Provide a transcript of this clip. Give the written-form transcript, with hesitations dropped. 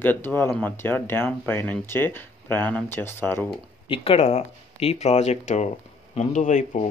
గద్వాల మధ్య డ్యామ్ పైనుంచే ప్రయాణం చేస్తారు. ఇక్కడ ఈ ప్రాజెక్టు ముందు వైపు.